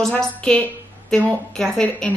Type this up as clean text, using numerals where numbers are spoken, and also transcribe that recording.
Cosas que tengo que hacer en